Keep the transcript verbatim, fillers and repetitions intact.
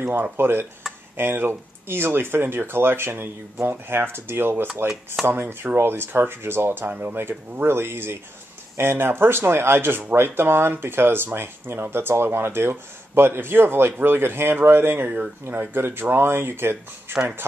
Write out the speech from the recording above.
You want to put it, and it'll easily fit into your collection, and you won't have to deal with like thumbing through all these cartridges all the time. It'll make it really easy. And now personally, I just write them on because my, you know, that's all I want to do. But if you have like really good handwriting, or you're, you know, good at drawing, you could try and